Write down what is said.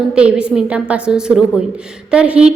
23 मिनिटांपासून सुरू होईल. तर ही